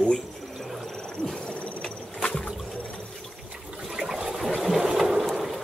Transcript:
Oui.